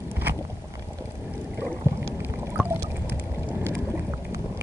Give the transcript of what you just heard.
(no speech)